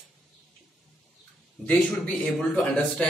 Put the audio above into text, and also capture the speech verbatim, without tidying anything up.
They should be able to understand.